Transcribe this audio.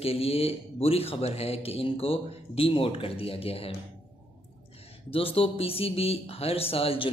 के लिए बुरी खबर है कि इनको डीमोट कर दिया गया है। दोस्तों, पीसीबी हर साल।